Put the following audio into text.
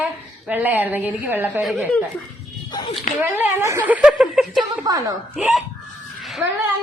വെള്ളയായിരുന്നെങ്കിൽ എനിക്ക് വെള്ളപ്പേരയ്ക്ക ഇഷ്ടം. വെള്ളയാണോ ചുമപ്പാണോ? വെള്ളയാണോ?